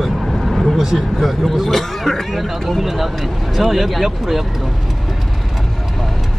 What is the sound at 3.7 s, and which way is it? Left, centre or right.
Speech, centre.